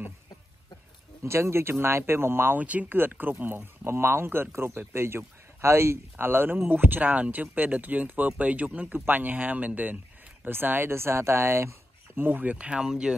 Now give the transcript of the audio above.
អញ្ចឹងយើងចំណាយពេល1ម៉ោងជាងគឺអត់គ្រប់ហ្មង1ម៉ោងគឺអត់គ្រប់ពេលយប់ហើយឥឡូវហ្នឹងមូសច្រើនអញ្ចឹងពេលដែលយើងធ្វើពេលយប់ហ្នឹងគឺបញ្ហាមែនទែនដោយសារតែមូសវាខាំយើង។